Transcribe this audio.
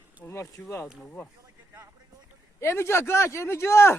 Onlar çivi ağzına baba. Emice kaç Emice.